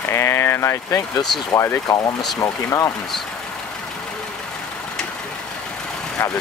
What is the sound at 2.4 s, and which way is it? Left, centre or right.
Speech, left.